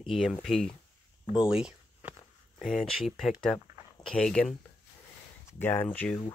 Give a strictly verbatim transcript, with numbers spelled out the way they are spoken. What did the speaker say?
E M P bully. And she picked up Kagan, Ganju,